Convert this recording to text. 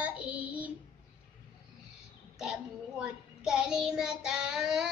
كبرت كلمة.